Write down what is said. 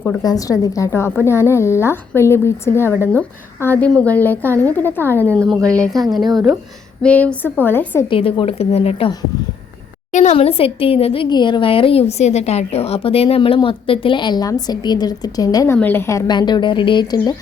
കൊടുക്കാൻ ശ്രദ്ധിക്കുക കേട്ടോ. അപ്പോൾ ഞാൻ എല്ലാ വലിയ ബീഡ്സിന്റെ അവിടെ നിന്നും ആദ്യം മുകളിലേക്കാണെങ്കിൽ പിന്നെ താഴെ നിന്ന് മുകളിലേക്ക് അങ്ങനെ ഒരു വേവ്സ് പോലെ സെറ്റ് ചെയ്ത് കൊടുക്കുന്നുണ്ട് കേട്ടോ. നമ്മൾ സെറ്റ് ചെയ്യുന്നത് gear wire use ചെയ്തിട്ടാട്ടോ. അപ്പോൾ അതേ നമ്മൾ മൊത്തത്തിൽ എല്ലാം സെറ്റ് ചെയ്തെടുത്തിട്ടുണ്ട്. നമ്മളുടെ ഹെയർ ബാൻഡ് ഇവിടെ റെഡി ആയിട്ടുണ്ട്.